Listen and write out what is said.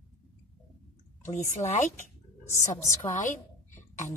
Please like, subscribe, and